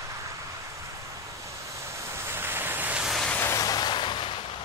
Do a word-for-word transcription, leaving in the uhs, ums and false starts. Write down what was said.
(no speech)